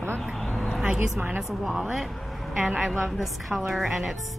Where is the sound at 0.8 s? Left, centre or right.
Right.